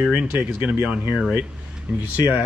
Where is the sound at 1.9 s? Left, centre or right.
Right.